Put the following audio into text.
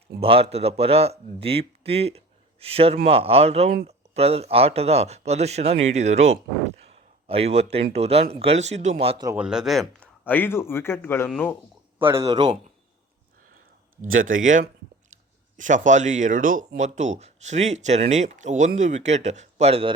ಭಾರತದ ಪರ ದೀಪ್ತಿ ಶರ್ಮಾ ಆಲ್ರೌಂಡ್ ಆಟದ ಪ್ರದರ್ಶನ ನೀಡಿದರು. 58 ರನ್ ಗಳಿಸಿದ್ದು ಮಾತ್ರವಲ್ಲದೆ 5 ವಿಕೆಟ್ಗಳನ್ನು ಪಡೆದರು. ಜತೆಗೆ ಶಫಾಲಿ 2 ಮತ್ತು ಶ್ರೀ ಚರಣಿ 1 ವಿಕೆಟ್ ಪಡೆದರು.